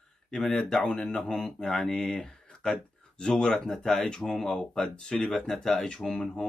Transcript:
لمن يدعون أنهم يعني قد زورت نتائجهم أو قد سلبت نتائجهم منهم.